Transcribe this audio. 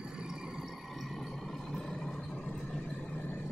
(no speech)